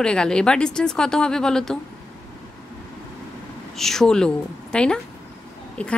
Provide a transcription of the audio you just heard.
সরে গেল। এবার ডিস্টেন্স কত হবে বলো তো? 16, তাই না? এখানে।